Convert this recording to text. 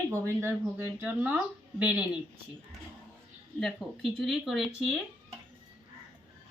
গোবিন্দর ভোগের জন্য বেড়ে নিচ্ছি। দেখো খিচুড়ি করেছি।